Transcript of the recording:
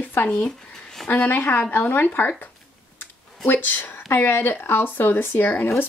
Funny. And then I have Eleanor and Park, which I read also this year, and it was